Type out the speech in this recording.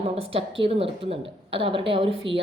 അവിടെ സ്റ്റക്ക് ചെയ്ത് നിർത്തുന്നുണ്ട്. അത് അവരുടെ ആ ഒരു ഫിയർ.